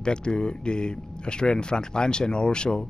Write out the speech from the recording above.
Back to the Australian front lines and also